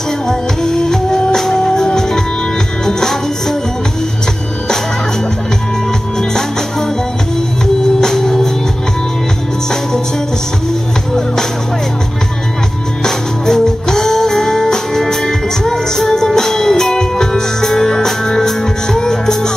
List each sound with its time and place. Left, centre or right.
0.3 s music: centre
8.0 s music: centre
13.0 s music: centre